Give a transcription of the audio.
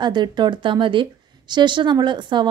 അത് ഇട്ട് കൊടുത്താൽ മതി. ശേഷം നമ്മൾ സവാള.